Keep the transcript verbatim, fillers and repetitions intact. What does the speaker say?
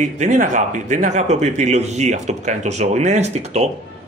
Δεν είναι αγάπη, δεν είναι αγάπη από επιλογή αυτό που κάνει το ζώο, είναι ένστικτο.